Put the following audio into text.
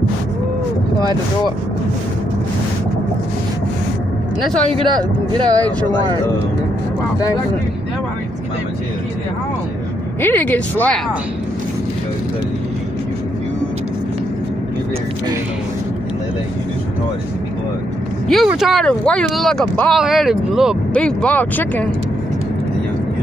Go at the door. Next time you get out, extra one. Thanks. That's why they teach their kids at home. He didn't get slapped. You very paranoid and Lele, you just retarded. So be quiet. You retarded. Why you look like a bald-headed little beef ball chicken? You